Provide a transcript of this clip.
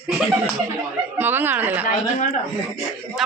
മുഖം കാണുന്നില്ല.